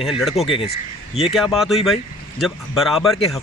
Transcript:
हैं लड़कों के अगेंस्ट। ये क्या बात हुई भाई, जब बराबर के।